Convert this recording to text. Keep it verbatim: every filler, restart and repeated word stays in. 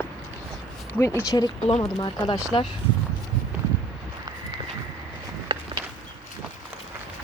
Bugün içerik bulamadım arkadaşlar.